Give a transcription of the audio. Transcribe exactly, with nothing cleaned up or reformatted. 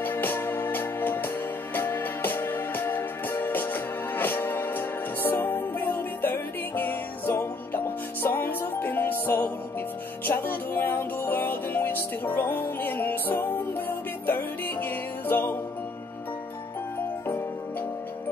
Soon we'll be thirty years old. Our songs have been sold. We've traveled around the world and we're still roaming. Soon we'll be thirty years old.